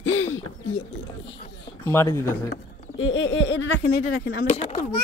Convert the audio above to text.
মাটি দিতেছে। এটা রাখেন, এটা রাখেন, আমরা শাক তুলবো।